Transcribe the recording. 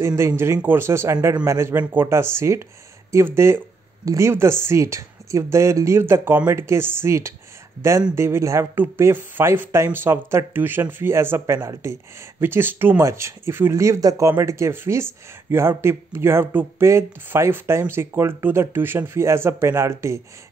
In the engineering courses under management quota seat, if they leave the seat, if they leave the COMEDK seat, then they will have to pay 5 times of the tuition fee as a penalty, which is too much. If you leave the COMEDK fees, you have to pay 5 times equal to the tuition fee as a penalty.